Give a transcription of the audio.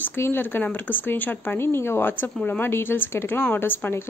ஸ்க்ரீனில் இருக்க நம்பருக்கு ஸ்க்ரீன்ஷாட் பண்ணி நீங்கள் வாட்ஸ்அப் மூலமாக டீட்டெயில்ஸ் கேட்டுக்கலாம், ஆர்டர்ஸ் பண்ணிக்கலாம்.